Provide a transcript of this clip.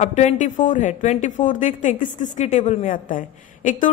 अब 24 है, 24 देखते हैं किस किस की टेबल में आता है। एक तो।